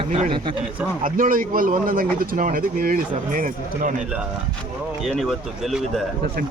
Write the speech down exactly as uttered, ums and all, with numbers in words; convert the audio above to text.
ನೀವು ಹೇಳಿ. ಹದಿನೇಳು ಈಕ್ವಲ್ ಒಂದೊಂದಂಗಿದ್ದು ಚುನಾವಣೆ, ಅದಕ್ಕೆ ನೀವು ಹೇಳಿ ಸರ್, ಏನಾಯ್ತು ಚುನಾವಣೆ? ಏನಿಲ್ಲ, ಏನಿವತ್ತು ಗೆಲುವಿದೆ.